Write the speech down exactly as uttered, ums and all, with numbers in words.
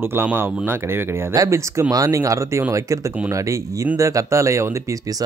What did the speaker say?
கொடுக்கலாமா அப்படின்னா கிடையவே கிடையாது. ரேபிட்ஸ்க்கு மார்னிங் அடர் தீவனம் வைக்கிறதுக்கு முன்னாடி இந்த கத்தாழையை வந்து பீஸ் பீஸாக.